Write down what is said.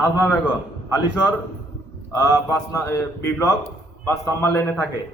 Nazma Begum, Halisahar 5 B block 5 নম্বর লেনে থাকে।